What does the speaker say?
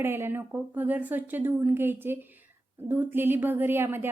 पडायला नको. भगर स्वच्छ धुवून घ्यायचे. धुतलेली भगर यामध्ये.